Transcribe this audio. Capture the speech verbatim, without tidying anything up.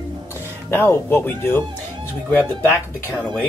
Now what we do is we grab the back of the counterweight.